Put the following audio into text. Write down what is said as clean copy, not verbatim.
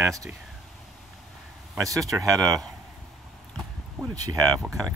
Nasty. My sister had a, what did she have? What kind of